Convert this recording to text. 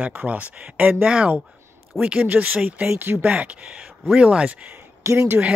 That cross. And now we can just say thank you back. Realize getting to